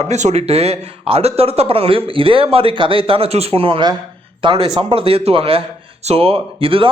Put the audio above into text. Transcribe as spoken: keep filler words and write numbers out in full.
அப்படின்னு சொல்லிட்டு அடுத்தடுத்த படங்களையும் இதே மாதிரி கதையைத்தானே சூஸ் பண்ணுவாங்க, தன்னுடைய சம்பளத்தை ஏற்றுவாங்க. ஸோ இதுதான்.